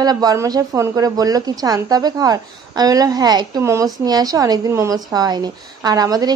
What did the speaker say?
বরমশাই phone করে বললো কিছু আনতে হবে খাওয়ার। আমি বললাম হ্যাঁ একটু মোমোস নিয়ে আসো, অনেকদিন মোমোস খাওয়া হয়নি। আর আমাদের।